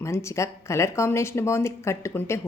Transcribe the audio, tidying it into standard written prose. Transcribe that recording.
మంచిగా colour combination బాగుంది, కట్టుకుంటే.